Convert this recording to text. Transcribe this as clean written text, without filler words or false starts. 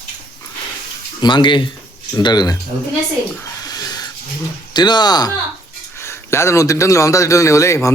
మంకి తింటాడు కానీ. తిను, లేదా నువ్వు తింటుంది, మమతా తింటుంది, నువ్వులే.